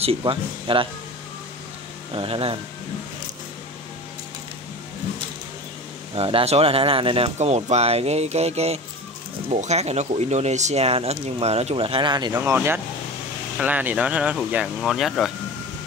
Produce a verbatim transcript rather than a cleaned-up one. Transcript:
Xịn quá. Ra đây. Ở Thái Lan. À, đa số là Thái Lan này nè, có một vài cái cái cái bộ khác thì nó của Indonesia nữa, nhưng mà nói chung là Thái Lan thì nó ngon nhất. Thái Lan thì nó nó thuộc dạng ngon nhất rồi.